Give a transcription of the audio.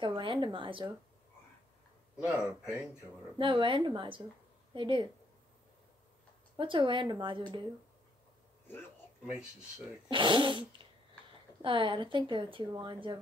A randomizer. No, a painkiller. No, randomizer. They do. What's a randomizer do? It makes you sick. Alright, I think there are two lines over.